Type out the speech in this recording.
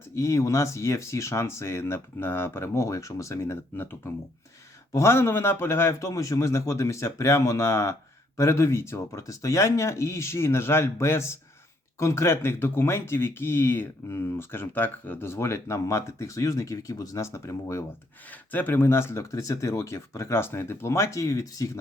І у нас є всі шанси на перемогу, якщо ми самі не натупимо. Погана новина полягає в тому, що ми знаходимося прямо на передовій цього протистояння і ще й, на жаль, без конкретних документів, які, скажімо так, дозволять нам мати тих союзників, які будуть з нас напряму воювати. Це прямий наслідок 30 років прекрасної дипломатії від всіх.